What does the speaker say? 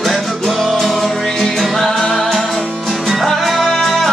Let the glory come out.